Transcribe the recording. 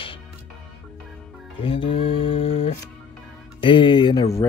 Vander. Hey, and a